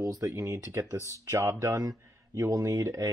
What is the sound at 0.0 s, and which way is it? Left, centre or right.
Speech, right.